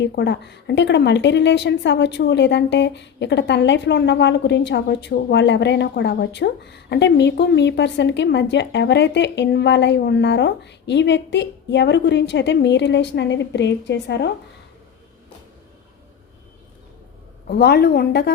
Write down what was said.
కూడా. అంటే ఇక్కడ మల్టీ రిలేషన్స్ అవ్వచ్చు, లేదంటే ఇక్కడ తన లైఫ్లో ఉన్న వాళ్ళ గురించి అవ్వచ్చు, వాళ్ళు ఎవరైనా కూడా అవ్వచ్చు. అంటే మీకు మీ పర్సన్కి మధ్య ఎవరైతే ఇన్వాల్వ్ అయి ఉన్నారో, ఈ వ్యక్తి ఎవరి గురించి అయితే మీ రిలేషన్ అనేది బ్రేక్ చేశారో వాళ్ళు ఉండగా.